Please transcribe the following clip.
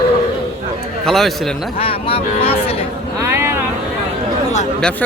খালা হয়েছিলেন না? হ্যাঁ, মা ছেলে। ব্যবসা।